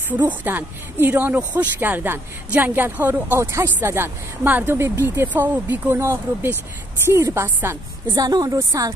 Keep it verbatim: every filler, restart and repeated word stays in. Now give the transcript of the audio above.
فروختن، ایران رو خشک کردن، جنگل ها رو آتش زدن، مردم بی‌دفاع و بیگناه رو به تیر بستن، زنان رو سر.